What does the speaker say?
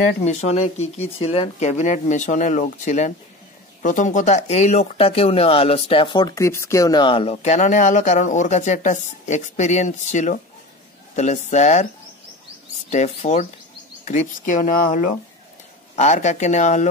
Cabinet মিশনে কি কি ছিলেন? ক্যাবিনেট মিশনে লোক ছিলেন, প্রথম কথা এই লোকটাকেও নেওয়া হলো, স্ট্যাফোর্ড ক্রিপসকেও নেওয়া হলো। কেন নেওয়া হলো? কারণ ওর কাছে একটা এক্সপেরিয়েন্স ছিল। তাহলে স্যার স্ট্যাফোর্ড ক্রিপসকেও নেওয়া হলো। আর কাকে নেওয়া হলো?